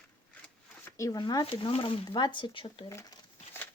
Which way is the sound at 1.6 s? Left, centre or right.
Left.